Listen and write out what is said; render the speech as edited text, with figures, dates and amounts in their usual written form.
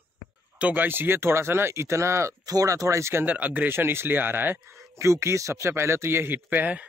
तो गाइस ये थोड़ा सा ना इतना थोड़ा थोड़ा इसके अंदर अग्रेशन इसलिए आ रहा है क्योंकि सबसे पहले तो ये हिट पे है।